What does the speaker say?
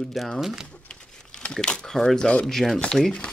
Down. Get the cards out gently.